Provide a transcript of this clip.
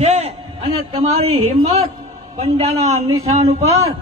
છે અને તમારી હિંમત પંજાના નિશાન ઉપર.